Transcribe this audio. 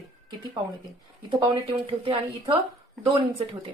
किती? 2.75. इथं 2.75 ठेवते आणि इथं 2 इंच ठेवते.